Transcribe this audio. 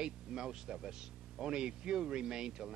Most of us. Only a few remain till